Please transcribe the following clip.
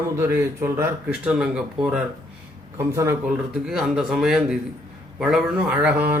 வடமுதுரையை சொல்கிறார். கிருஷ்ணன் அங்கே போகிறார் கம்சனை கொல்றதுக்கு. அந்த சமயம் இது வளவனும் அழகான.